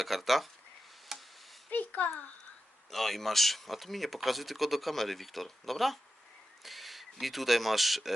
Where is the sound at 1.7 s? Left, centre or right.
Left.